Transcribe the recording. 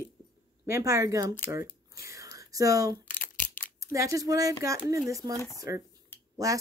Vampire gum, sorry. So that's just what I've gotten in this month's or last